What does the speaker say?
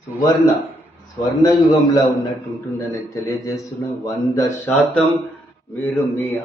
స్వర్ణయుగంలా ఉన్నట్టు ఉంటుందని తెలియజేస్తున్నా. 100% మీరు మీ.